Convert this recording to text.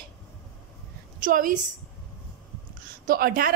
24. તો 18.